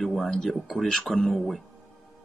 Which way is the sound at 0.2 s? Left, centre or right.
Centre.